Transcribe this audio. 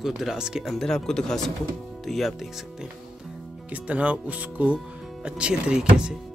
को दराज के अंदर आपको दिखा सकूँ तो ये आप देख सकते हैं किस तरह उसको अच्छे तरीके से।